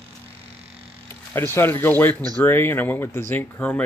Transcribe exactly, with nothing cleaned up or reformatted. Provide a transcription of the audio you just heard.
I decided to go away from the gray and I went with the zinc chrome.